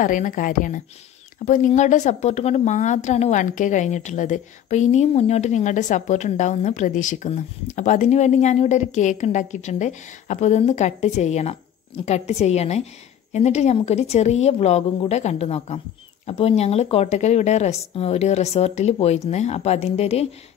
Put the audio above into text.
അറിയുന്ന കാര്യമാണ്. അപ്പോൾ നിങ്ങളുടെ സപ്പോർട്ട് കൊണ്ട് മാത്രമാണ് 1K കഴിഞ്ഞിട്ടുള്ളത്. അപ്പോൾ ഇനിയും മുന്നോട്ട് നിങ്ങളുടെ സപ്പോർട്ട് ഉണ്ടാവുമെന്ന് പ്രതീക്ഷിക്കുന്നു. അപ്പോൾ അതിനുവേണ്ടി ഞാനിവിടെ ഒരു കേക്ക് ഉണ്ടാക്കിയിട്ടുണ്ട്. അപ്പോൾ ഇതൊന്ന് കട്ട് ചെയ്യണേ. എന്നിട്ട് നമുക്കൊരു ചെറിയ വ്ളോഗും കൂടെ കണ്ടു നോക്കാം. അപ്പോൾ ഞങ്ങൾ കോട്ടക്കൽ ഇവിടെ ഒരു റിസോർട്ടിൽ പോയിരുന്നു. അപ്പോൾ അതിന്റെ ഒരു